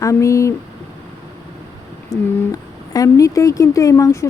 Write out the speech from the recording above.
আমি এমনিতেই কিন্তু এই মাংস।